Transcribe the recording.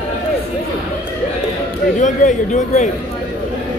You're doing great. You're doing great.